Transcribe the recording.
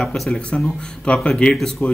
आपका सिलेक्शन हो तो आपका गेट स्कोर।